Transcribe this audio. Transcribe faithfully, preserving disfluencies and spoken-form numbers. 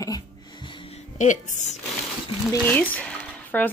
It's these frozen.